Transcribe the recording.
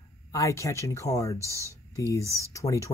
Eye-catching cards, these 2020.